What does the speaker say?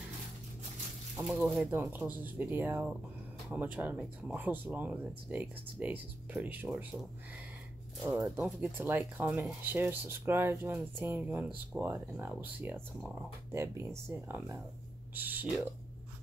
I'm gonna go ahead and close this video out. I'm gonna try to make tomorrow's longer than today because today's is pretty short. So don't forget to like, comment, share, subscribe, join the team, join the squad, and I will see y'all tomorrow. That being said, I'm out. Chill.